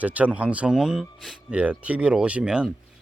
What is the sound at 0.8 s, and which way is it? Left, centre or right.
Speech, centre.